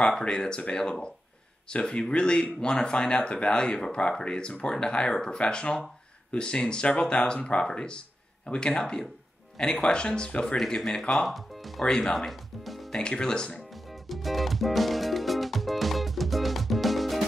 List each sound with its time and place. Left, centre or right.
0.0 s speech: centre
10.8 s speech: centre
12.9 s speech: centre
14.0 s music: centre